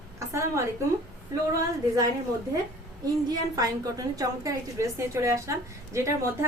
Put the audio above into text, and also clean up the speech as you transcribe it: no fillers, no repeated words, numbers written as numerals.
আসসালামু আলাইকুম। ফ্লোরাল ডিজাইনের মধ্যে ইন্ডিয়ান ফাইন কটনের চমৎকার একটি ড্রেস নিয়ে চলে আসলাম, যেটার মধ্যে।